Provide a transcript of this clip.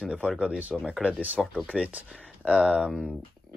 Farger, de som er kledd i svart og hvitt.